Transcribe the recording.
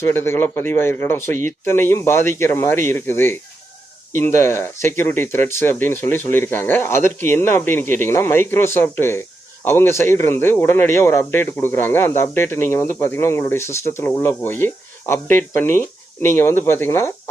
இதுகெல்லாம் பதிவாயிருக்கிற இடம். ஸோ இத்தனையும் பாதிக்கிற மாதிரி இருக்குது இந்த செக்யூரிட்டி த்ரெட்ஸ் அப்படின்னு சொல்லியிருக்காங்க. அதற்கு என்ன அப்படின்னு கேட்டிங்கன்னா, மைக்ரோசாஃப்ட் அவங்க சைடு இருந்து உடனடியாக ஒரு அப்டேட் கொடுக்குறாங்க. அந்த அப்டேட்டை நீங்கள் வந்து பார்த்தீங்கன்னா உங்களுடைய சிஸ்டத்தில் உள்ளே போய் அப்டேட் பண்ணி நீங்கள் வந்து பார்த்தீங்கன்னா